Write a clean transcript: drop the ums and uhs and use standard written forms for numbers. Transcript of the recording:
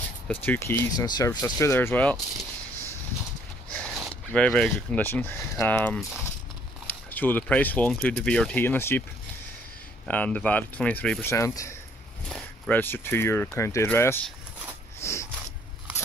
Has two keys and service history there as well. Very, very good condition. So the price will include the VRT in this Jeep and the VAT at 23%, registered to your county address.